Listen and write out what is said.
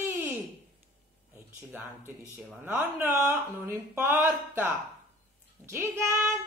E il gigante diceva: no, no, non importa. Gigante!